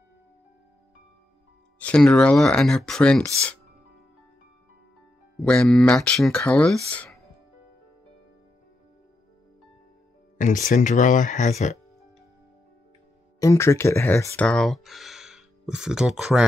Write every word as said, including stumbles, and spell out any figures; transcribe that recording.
Cinderella and her prince wear matching colors, and Cinderella has an intricate hairstyle with little crown.